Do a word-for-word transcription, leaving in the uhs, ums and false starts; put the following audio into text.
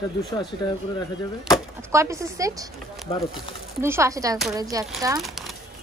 এটা দুশো আশি টাকা করে রাখা যাবে। আচ্ছা, কয় পিসের সেট? বারো পিস। দুশো আশি টাকা করে। যে একটা।